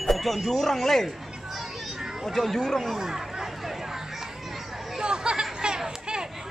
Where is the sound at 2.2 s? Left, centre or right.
Centre.